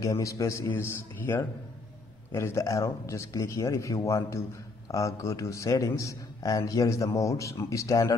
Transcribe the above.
GamiSpace is here. Here is the arrow, just click here if you want to go to settings, and here is the modes, standard.